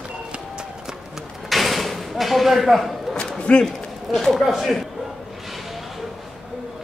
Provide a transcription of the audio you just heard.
איפה ברטה? בפנים. איפה קשי?